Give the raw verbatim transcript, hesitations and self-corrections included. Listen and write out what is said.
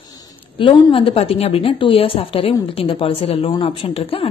Loan வந்து பார்த்தீங்க அப்படின்னா டூ இயர்ஸ் ஆஃப்டரே உங்களுக்கு இந்த பாலிசியில் லோன் ஆப்ஷன் இருக்கு.